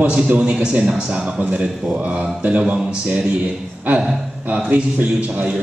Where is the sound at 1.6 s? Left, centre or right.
Centre.